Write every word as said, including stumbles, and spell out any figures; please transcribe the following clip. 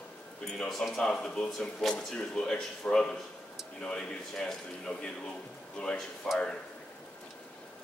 But, you know, sometimes the bulletin board material is a little extra for others. You know, they get a chance to, you know, get a little, little extra fire.